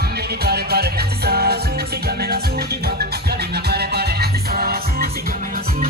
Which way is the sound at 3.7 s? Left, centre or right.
Right.